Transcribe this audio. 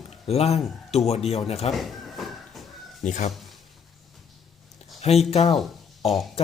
ล่างตัวเดียวนะครับ นี่ครับ ให้ 9 ออก